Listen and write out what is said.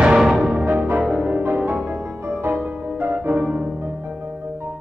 (no speech)